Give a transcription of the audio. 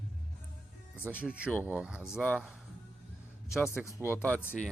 За що чого? За час експлуатації.